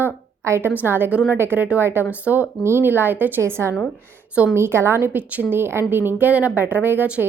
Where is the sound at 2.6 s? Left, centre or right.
Right.